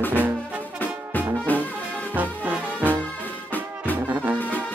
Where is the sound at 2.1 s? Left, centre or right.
Centre.